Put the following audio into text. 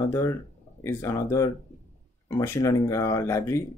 Another machine learning library.